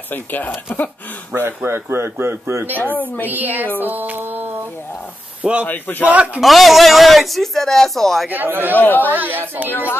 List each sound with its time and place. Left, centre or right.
0.1 s a man's voice: left
1.3 s a man's voice: right
3.3 s a child's voice: right
3.8 s a sound: right
5.4 s speech: right
5.7 s a man's voice: left
6.4 s a man's voice: centre
8.3 s a child's voice: right
8.7 s a man's voice: left
9.1 s a child's voice: right
9.7 s a man's voice: left